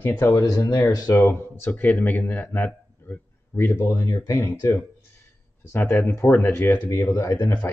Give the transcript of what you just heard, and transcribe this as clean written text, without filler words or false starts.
Can't tell what is in there, so it's okay to make it not readable in your painting too. It's not that important that you have to be able to identify